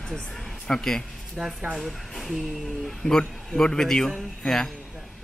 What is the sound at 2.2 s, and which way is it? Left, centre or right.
A man's voice, centre.